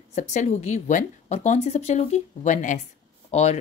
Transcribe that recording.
Subshell होगी 1, और कौन सी सबशेल होगी? 1s। और